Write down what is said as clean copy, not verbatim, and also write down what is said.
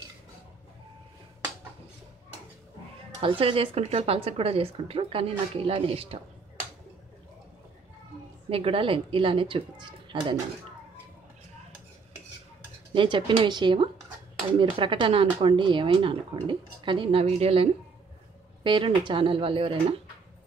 పలచగా చేసుకుంటే పలచగా కూడా చేసుకుంటారు, కానీ నాకు ఇలానే ఇష్టం. మీకు కూడా ఇలానే చూపించిన అదన్నమాట నేను చెప్పిన విషయము. అది మీరు ప్రకటన అనుకోండి, ఏమైనా అనుకోండి, కానీ నా వీడియోలను పేరున్న ఛానల్ వాళ్ళు ఎవరైనా.